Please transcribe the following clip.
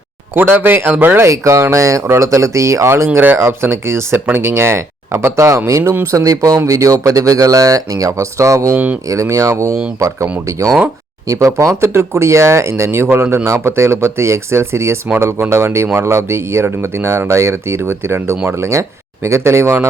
கூடவே அந்த பெல் ஐக்கான ஒரு அழுத்தழுத்தி ஆளுங்கிற ஆப்ஷனுக்கு செட் பண்ணிக்கோங்க. அப்போ தான் மீண்டும் சந்திப்போம் வீடியோ பதிவுகளை நீங்கள் ஃபஸ்ட்டாகவும் எளிமையாகவும் பார்க்க முடியும். இப்போ பார்த்துட்டு இருக்கக்கூடிய இந்த new Holland 4710 XL serious model கொண்ட வண்டி, model of the year அப்படின்னு பார்த்தீங்கன்னா 2022 மாடலுங்க. மிக தெளிவான.